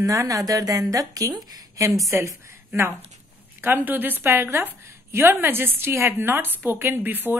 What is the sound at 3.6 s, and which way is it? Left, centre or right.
A woman's voice, right.